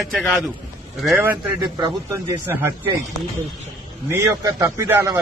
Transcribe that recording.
హత్య కాదు, రేవంత్ రెడ్డి ప్రభుత్వం చేసిన హత్య ఇది. నీ యొక్క తప్పిదాల.